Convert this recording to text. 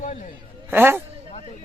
হ্যাঁ।